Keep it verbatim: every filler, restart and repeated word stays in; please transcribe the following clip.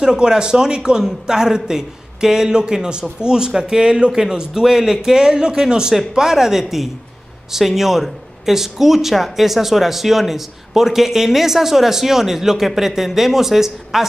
Corazón y contarte qué es lo que nos ofusca, qué es lo que nos duele, qué es lo que nos separa de ti. Señor, escucha esas oraciones, porque en esas oraciones lo que pretendemos es hacer.